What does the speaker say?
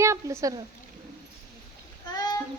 आपलं सरळ.